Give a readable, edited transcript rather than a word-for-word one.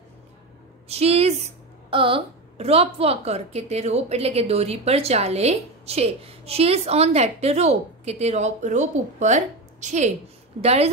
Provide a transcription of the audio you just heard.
She is a rope walker, કે તે રોપ એટલે કે દોરી પર ચાલે છે. She is on that rope, કે તે રોપ ઉપર છે. There is.